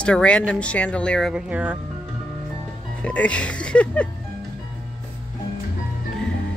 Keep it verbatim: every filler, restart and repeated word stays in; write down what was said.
Just a random chandelier over here.